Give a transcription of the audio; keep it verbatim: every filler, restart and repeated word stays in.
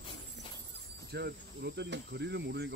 제가 롯데리아 거리를 모르니까.